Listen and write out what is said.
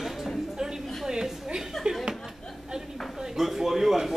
I don't even play, I swear. I don't even play. Good for you and.